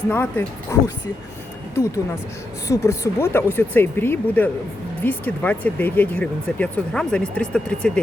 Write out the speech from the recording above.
Знати в курсі. Тут у нас супер субота, ось оцей брі буде 229 гривень за 500 грам замість 339.